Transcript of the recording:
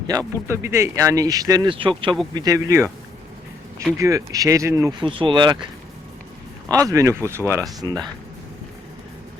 Ya burada bir de yani işleriniz çok çabuk bitebiliyor. Çünkü şehrin nüfusu olarak az bir nüfusu var aslında.